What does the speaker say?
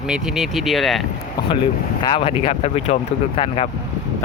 มีที่นี่ที่เดียวแหละอ๋อลืมครับสวัสดีครับท่านผู้ชมทุกท่านครับ